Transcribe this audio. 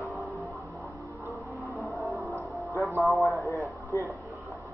Dead man, one here, kid.